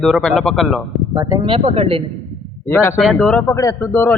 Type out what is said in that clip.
દોરો પહેલા પકડ લો. પતંગ મેં પકડ લીધી. બસ તે એ કશું નહીં. દોરો પકડે, તું દોરો.